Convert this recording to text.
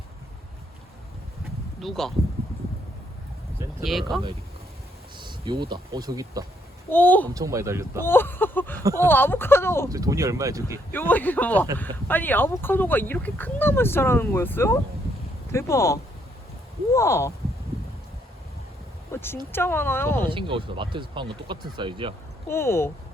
누가? 센트럴 얘가? 아메리카. 요다. 어, 저기 있다. 오! 엄청 많이 달렸다. 오! 오, 아보카도! 저 돈이 얼마야 저기? 여보, 이거 봐. 아니, 아보카도가 이렇게 큰 나무에서 자라는 거였어요? 대박. 우와. 어, 진짜 저 하나 많아요. 챙겨오시다. 마트에서 파는 거 똑같은 사이즈야. 어.